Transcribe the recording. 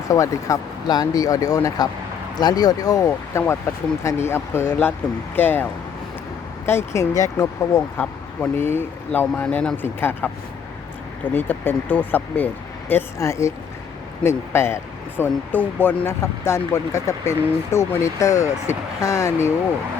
สวัสดีครับ ร้านดีออดิโอนะครับ ร้านดีออดิโอจังหวัดปทุมธานีอำเภอลาดหลุมแก้ว ใกล้เคียงแยกนพวงศ์ครับ วันนี้เรามาแนะนำสินค้าครับ ตัวนี้จะเป็นตู้ sub bass SRX 18 ส่วนตู้บนนะครับ ด้านบนก็จะเป็นตู้มอนิเตอร์ 15 นิ้ว